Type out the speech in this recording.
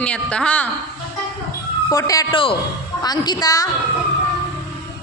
आता हां, पोटॅटो. अंकिता.